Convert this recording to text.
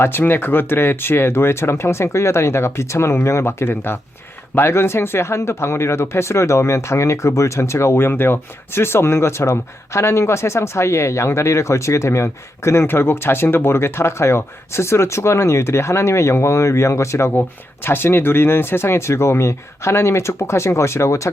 마침내 그것들에 취해 노예처럼 평생 끌려다니다가 비참한 운명을 맞게 된다. 맑은 생수에 한두 방울이라도 폐수를 넣으면 당연히 그 물 전체가 오염되어 쓸 수 없는 것처럼 하나님과 세상 사이에 양다리를 걸치게 되면 그는 결국 자신도 모르게 타락하여 스스로 추구하는 일들이 하나님의 영광을 위한 것이라고, 자신이 누리는 세상의 즐거움이 하나님의 축복하신 것이라고.